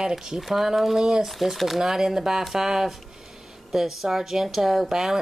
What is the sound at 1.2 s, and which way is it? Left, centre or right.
Speech, centre.